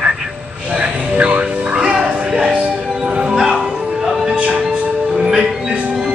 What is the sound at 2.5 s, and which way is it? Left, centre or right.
Music, right.